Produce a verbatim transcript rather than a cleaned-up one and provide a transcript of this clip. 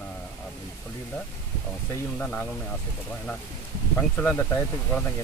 அப்படின்னு சொல்லியிருந்தா அவங்க செய்யணும் தான் நாங்களுமே ஆசைப்படுறோம். ஏன்னா பங்க்சுவலாக அந்த டயத்துக்கு குழந்தைங்க.